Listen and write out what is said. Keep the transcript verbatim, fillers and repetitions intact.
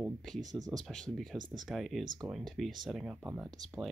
Pieces, especially because this guy is going to be setting up on that display.